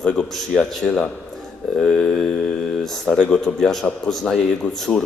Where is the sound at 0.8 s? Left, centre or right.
Centre.